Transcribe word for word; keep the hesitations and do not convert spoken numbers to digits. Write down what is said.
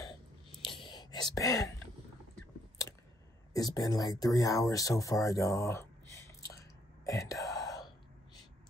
It's been, it's been like three hours so far, y'all. And, uh,